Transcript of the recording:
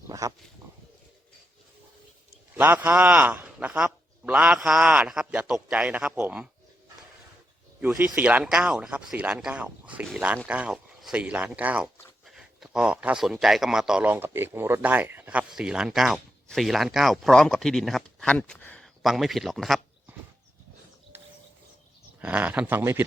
นะครับ ราคานะครับ ราคานะครับ อย่าตกใจนะครับผม อยู่ที่4ล้าน9นะครับ4ล้าน9 4ล้าน9 4ล้าน9ก็ถ้าสนใจก็มาต่อรองกับเอกพงษ์รถได้นะครับ4ล้าน9 4ล้าน9พร้อมกับที่ดินนะครับ ท่านฟังไม่ผิดหรอกนะครับ ท่านฟังไม่ผิด